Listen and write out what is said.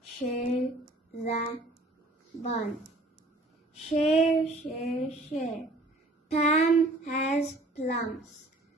Share the bun. Share, share, share. Pam has plums.